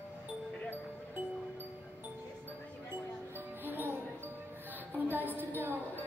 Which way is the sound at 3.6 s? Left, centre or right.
Right.